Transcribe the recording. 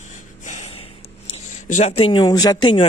Já tenho.